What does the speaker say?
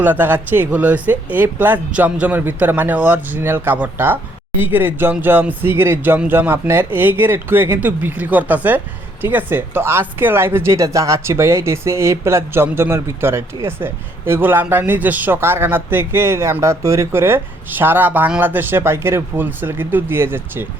দেখাচ্ছি, এগুলো হচ্ছে এ প্লাস জমজমের ভিতরে, মানে অরিজিনাল কাপড়টা। বি গ্রেড জমজম, সি গ্রেড জমজম, আপনার এ গ্রেড কুয়ে কিন্তু বিক্রি করতেছে, ঠিক আছে। তো আজকে লাইফে যেটা দেখাচ্ছি ভাইয়া, এটা হচ্ছে এ প্লাস জমজমের ভিতরে, ঠিক আছে। এগুলো আমরা নিজস্ব কারখানা থেকে আমরা তৈরি করে সারা বাংলাদেশে পাইকারি ফুলসেল কিন্তু দিয়ে যাচ্ছি।